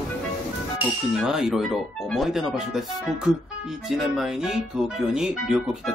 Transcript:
僕にはいろいろ思い出の場所です。僕、1年前に東京に旅行来た。